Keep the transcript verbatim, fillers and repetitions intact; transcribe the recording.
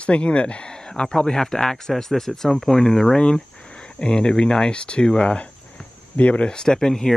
Thinking that I'll probably have to access this at some point in the rain, and it'd be nice to uh, be able to step in here.